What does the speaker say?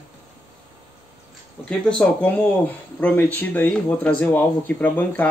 Ok, pessoal, como prometido aí, vou trazer o alvo aqui para a bancada.